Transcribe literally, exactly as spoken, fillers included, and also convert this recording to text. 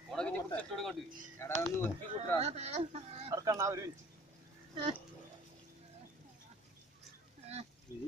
ഒരു മിനിറ്റ്.